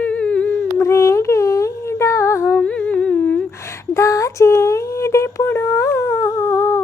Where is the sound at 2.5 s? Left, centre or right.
Centre.